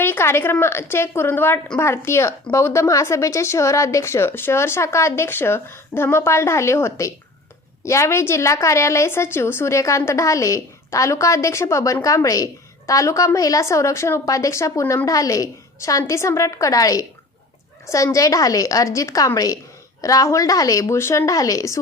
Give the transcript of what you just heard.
कार्यक्रमाचे कुरुंदवाड भारतीय बौद्ध महासभेचे शहर अध्यक्ष, शहर शाखा अध्यक्ष धम्मपाल ढाले होते. यावेळी जिल्हा कार्यालय सचिव सूर्यकांत ढाले, तालुका अध्यक्ष बबन कांबळे, तालुका महिला संरक्षण उपाध्यक्षा पूनम ढाले, शांती सम्राट कडाळे, संजय ढाले, अर्जित कांबळे, राहुल ढाले, भूषण ढाले.